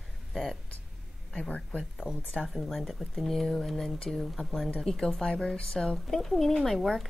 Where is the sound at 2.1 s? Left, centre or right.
Centre.